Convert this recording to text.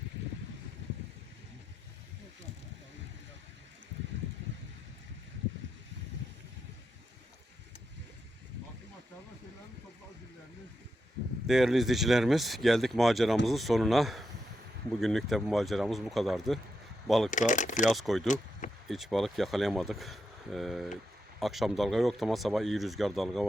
Değerli izleyicilerimiz, geldik maceramızın sonuna. Bugünlük de bu maceramız bu kadardı. Balıkta fiyaskoydu. Hiç balık yakalayamadık. Akşam dalga yoktu ama sabah iyi rüzgar dalga.